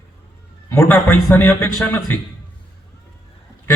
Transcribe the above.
મોટા પૈસાની અપેક્ષા નથી. કે